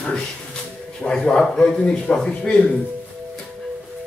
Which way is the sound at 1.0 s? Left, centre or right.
Centre.